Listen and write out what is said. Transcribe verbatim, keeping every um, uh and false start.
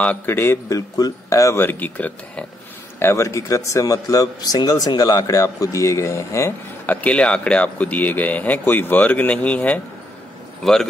आंकड़े बिल्कुल अवर्गीकृत हैं। अवर्गीकृत से मतलब सिंगल सिंगल आंकड़े आपको दिए गए हैं, अकेले आंकड़े आपको दिए गए हैं, कोई वर्ग नहीं है, वर्ग।